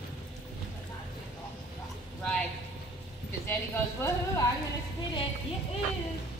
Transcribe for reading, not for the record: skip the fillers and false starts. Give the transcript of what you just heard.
But not get off the rock. Right. Because then he goes, woohoo, I'm going to spit it. Yeah.